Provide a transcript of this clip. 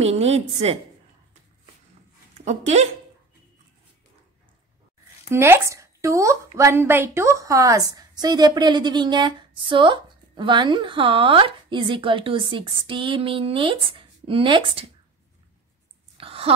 Minutes. Okay. Next 2 1/2 hours. So இது எப்படி எழுதுவீங்க? So 1 hour is equal to 60 minutes. Next.